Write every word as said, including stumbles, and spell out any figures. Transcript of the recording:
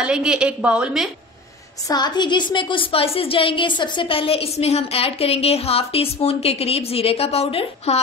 डालेंगे एक बाउल में। साथ ही जिसमें कुछ स्पाइसेस जाएंगे। सबसे पहले इसमें हम ऐड करेंगे हाफ टी स्पून के करीब जीरे का पाउडर, हाफ।